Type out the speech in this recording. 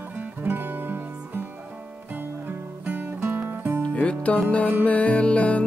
Utan när.